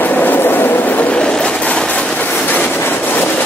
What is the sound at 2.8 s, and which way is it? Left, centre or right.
Train, left.